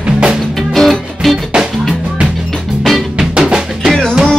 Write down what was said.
I get home.